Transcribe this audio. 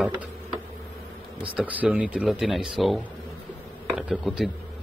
Zas tak silný tyhle ty nejsou, tak jako ty.